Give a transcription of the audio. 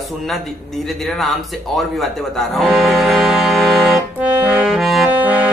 सुनना धीरे धीरे आराम से, और भी बातें बता रहा हूँ, देखना।